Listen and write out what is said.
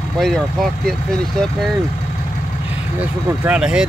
Wait our clock get finished up there, and I guess we're going to try to head